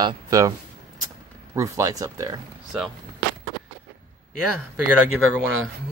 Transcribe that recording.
The roof lights up there. So yeah, figured I'd give everyone a